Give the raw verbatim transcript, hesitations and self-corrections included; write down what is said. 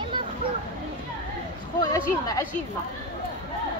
سخون، اجي هنا اجي هنا.